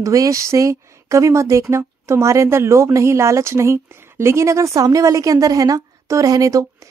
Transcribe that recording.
द्वेष से कभी मत देखना। तुम्हारे अंदर लोभ नहीं, लालच नहीं, लेकिन अगर सामने वाले के अंदर है ना तो रहने दो।